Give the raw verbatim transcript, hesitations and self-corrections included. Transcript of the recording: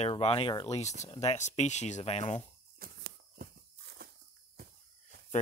Everybody, or at least that species of animal.